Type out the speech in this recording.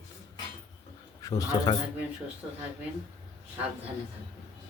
সুস্থ থাকবেন, সুস্থ থাকবেন, সাবধানে থাকবেন।